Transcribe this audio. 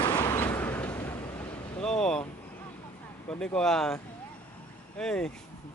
Hello. Kâo đi kâo à. Hey.